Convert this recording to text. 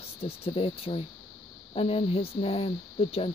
Justice to victory, and in his name the Gentiles.